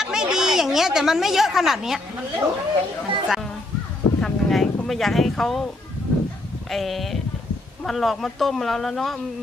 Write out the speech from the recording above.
ไม่ดีอย่างเงี้ยแต่มันไม่เยอะขนาดเนี้ย ทำยังไงก็ไม่อยากให้เขา มาหลอกมาต้มเราแล้วเนาะ。